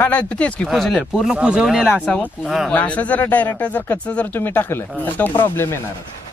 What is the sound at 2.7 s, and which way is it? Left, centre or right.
Speech, centre.